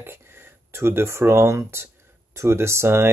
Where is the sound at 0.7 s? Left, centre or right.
Right.